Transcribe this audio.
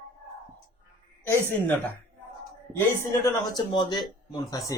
এই চিহ্নটা নাম হচ্ছে মদে মুনফাসিল।